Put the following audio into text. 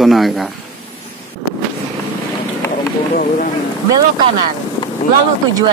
Zona ka. Belok kanan. Lalu tujuan.